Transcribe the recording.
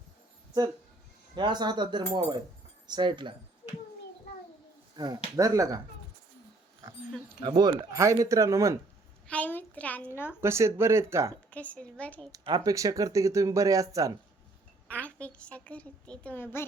चल, हे असं हातात धर मोबाईल साईडला. हा, धरला का? हा, बोल. हाय मित्रांनो म्हण. हाय मित्रांनो. कसे आहेत, बरे आहेत का? कसे बरे? अपेक्षा करते की तुम्ही बरे असतान. अपेक्षा करते तुम्ही बरे.